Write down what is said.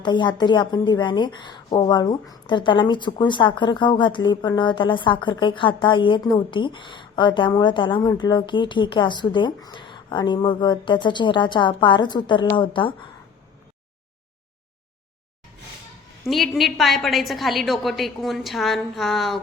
आता ह्या तरी आपण दिव्याने ओवाळू. तर त्याला मी चुकून साखर खाऊ घातली, पण त्याला साखर काही खाता येत नव्हती. त्यामुळं त्याला म्हटलं की ठीक आहे, असू दे. आणि मग त्याचा चेहरा पारच उतरला होता. नीट नीट पाय पडायचं, खाली डोकं टेकून छान. हा.